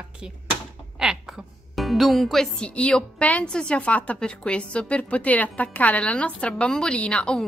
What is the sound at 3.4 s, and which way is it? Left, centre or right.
Speech, left.